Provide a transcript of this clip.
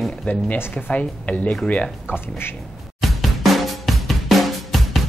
The Nescafe Alegria coffee machine.